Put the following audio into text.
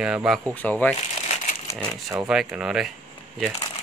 Ba khúc 6 vách. Đấy, 6 vách của nó đây. Yeah.